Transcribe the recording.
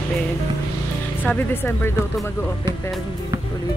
Sabi December daw ito mag-open pero hindi na tuloy.